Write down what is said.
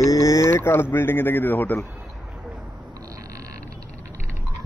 ಕಾಲದ building ಇದ್ದಂಗಿದೆ hotel.